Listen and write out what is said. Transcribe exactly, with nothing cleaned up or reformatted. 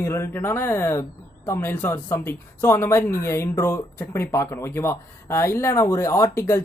ரிலேட்டடான thumbnails or something. So அந்த மாதிரி நீங்கள் இன்ட்ரோ செக் பண்ணி பார்க்கணும், ஓகேவா? இல்லை நான் ஒரு ஆர்டிகல்.